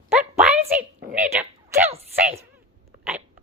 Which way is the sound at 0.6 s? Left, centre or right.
Right.